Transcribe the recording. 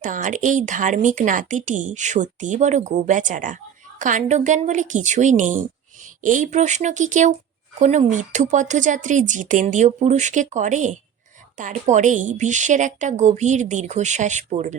তাঁর এই ধার্মিক নাতিটি সত্যিই বড় গোবেচারা, কাণ্ডজ্ঞান বলে কিছুই নেই। এই প্রশ্ন কি কেউ কোনো মিথ্যু পথযাত্রী জিতেন্দ্রীয় পুরুষকে করে? তারপরেই ভীষ্মের একটা গভীর দীর্ঘশ্বাস পড়ল।